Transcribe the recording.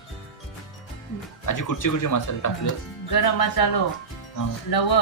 आजी, कुठचे कुठचे मसाले टाकले? गरम मसालो, लवंग.